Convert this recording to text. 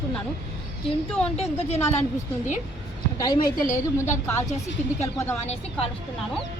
తింటూ ఉంటే ఇంకా తినాలనిపిస్తుంది. టైం అయితే లేదు, ముందు అది కాల్ చేసి కిందికి వెళ్ళిపోదాం అనేసి కాలుస్తున్నాను.